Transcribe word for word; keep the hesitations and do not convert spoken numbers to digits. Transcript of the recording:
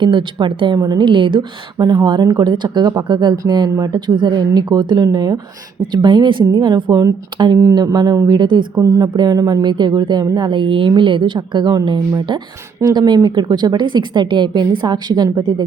కింద వచ్చి పడతాయేమోనని. లేదు, మన హారన్ కొడితే చక్కగా పక్కకు వెళ్తున్నాయి అనమాట. చూసారా ఎన్ని కోతులు ఉన్నాయో. భయం వేసింది మనం phone I mean మనం వీడియో తీసుకుంటున్నప్పుడు ఏమైనా మన మీదకి ఎగురుతాయేమో, అలా ఏమీ లేదు, చక్కగా ఉన్నాయన్నమాట. ఇంకా మేము ఇక్కడికి వచ్చేపటికి సిక్స్ థర్టీ అయిపోయింది. సాక్షి గణపతి దగ్గర.